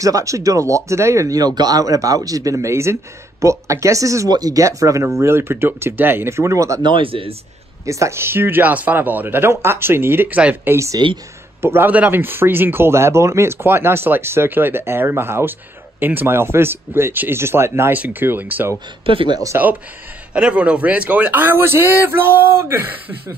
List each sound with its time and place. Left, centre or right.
0.0 s speech: right
1.4 s speech: right
4.3 s speech: right
5.0 s speech: right
7.8 s speech: right
18.2 s speech: right
20.3 s speech: centre